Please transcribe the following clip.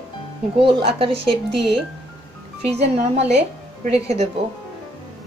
গোল আকারে শেপ দিয়ে ফ্রিজের নর্মালে রেখে দেব।